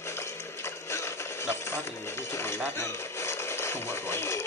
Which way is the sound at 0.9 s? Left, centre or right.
Left.